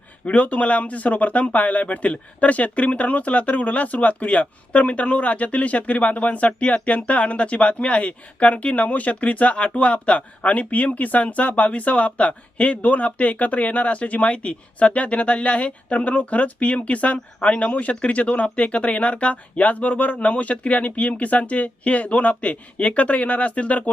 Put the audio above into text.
Video तुम्हाला आमचे सर्वप्रथम पाहायला भेटतील. तर शेतकरी मित्रांनो, चला तर व्हिडिओला सुरुवात करूया. तर मित्रांनो, राज्यातील शेतकरी बांधवांसाठी अत्यंत आनंदाची बातमी आहे, कारण की नमो शेतकरीचा आठवा हप्ता आणि PM किसानचा 22वा हप्ता हे दोन हप्ते एकत्र येणार असल्याची माहिती सध्या देण्यात आलेली आहे. तर मित्रांनो, खरंच PM किसान आणि नमो शेतकरीचे दोन हप्ते एकत्र येणार का? याचबरोबर नमो शेतकरी आणि PM किसानचे हे दोन हप्ते एकत्र येणार असतील तर